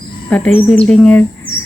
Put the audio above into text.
but এই বিল্ডিংয়ের